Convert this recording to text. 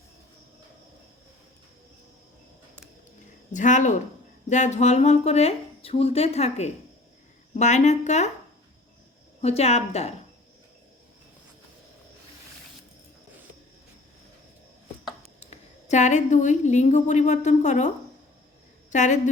ঝালর, যা ঝলমল করে ঝুলতে থাকে। বায়নাক্কা হচ্ছে আবদার। 4-2 লিঙ্গ পরিবর্তন করো। 4-2।